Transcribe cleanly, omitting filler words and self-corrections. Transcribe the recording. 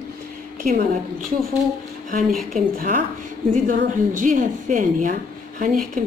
كيما راكم تشوفوا هاني حكمتها. نزيد نروح للجهة الثانية، هاني حكمت.